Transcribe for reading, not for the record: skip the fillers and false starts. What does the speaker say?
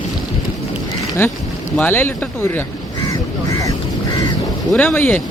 വലയിലിട്ടിട്ട് ഊരുക, ഊരാൻ വയ്യേ.